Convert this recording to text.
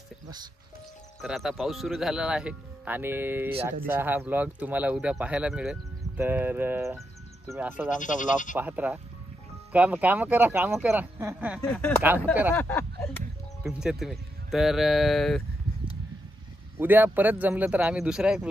बस. तर आता पाऊस सुरू झालेला आहे आणि आजचा हा ब्लॉग तुम्हाला उद्या पाहायला मिळेल. तर तुम्ही असाच आमचा ब्लॉग पाहत राहा. काम काम करा, काम करा, काम करा तुमचे तुम्ही. तर उद्या परत जमलं तर आम्ही दुसरा एक.